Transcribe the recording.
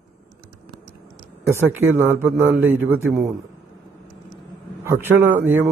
Ezekiel 44:23. ഭക്ഷണ നിയമ.